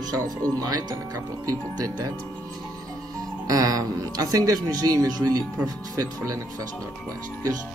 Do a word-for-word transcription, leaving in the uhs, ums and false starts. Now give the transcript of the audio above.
Yourself all night, and a couple of people did that. Um, I think this museum is really a perfect fit for LinuxFest Northwest, because